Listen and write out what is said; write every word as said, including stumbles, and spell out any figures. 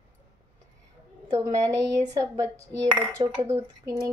तो मैंने ये सब बच, ये बच्चों के दूध पीने।